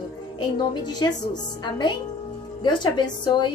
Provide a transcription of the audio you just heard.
Em nome de Jesus. Amém? Deus te abençoe.